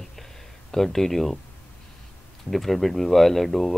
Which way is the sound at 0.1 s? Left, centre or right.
Centre.